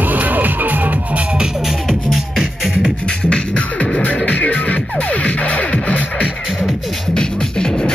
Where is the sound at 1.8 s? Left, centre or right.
Centre.